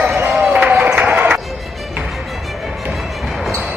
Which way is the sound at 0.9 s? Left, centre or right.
Right.